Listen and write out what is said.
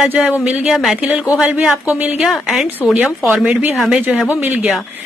जो है वो मिल गया, मेथिल अल्कोहल भी आपको मिल गया and sodium format भी हमें जो है वो मिल गया।